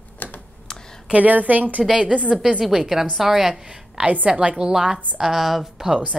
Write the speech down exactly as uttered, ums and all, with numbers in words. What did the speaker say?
Okay, the other thing today, this is a busy week, and I'm sorry I, I sent like lots of posts.